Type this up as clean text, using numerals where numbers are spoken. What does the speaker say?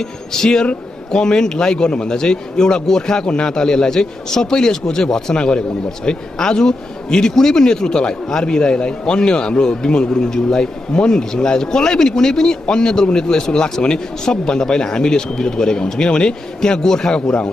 Share, comment, like गर्नुभन्दा चाहिँ एउटा गोर्खाको नाताले यसलाई चाहिँ सबैले यसको चाहिँ भत्सना गरेको हुनुपर्छ है। आज यदि कुनै पनि नेतृत्वलाई, आरबी राईलाई, अन्य हाम्रो विमल गुरुङज्यूलाई, मन घिसिङलाई, कसलाई पनि कुनै पनि अन्य दलको नेतृत्वलाई यस्तो लाग्छ भने सबभन्दा पहिला हामीले यसको विरोध गरेका हुन्छौँ, किनभने त्यहाँ गोर्खाको कुरा आउँछ।